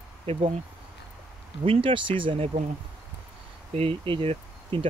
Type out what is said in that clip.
এবং winter season এবং এই যে তিনটা।